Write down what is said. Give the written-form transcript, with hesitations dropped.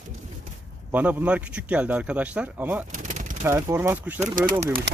Bana bunlar küçük geldi arkadaşlar ama performans kuşları böyle oluyormuş.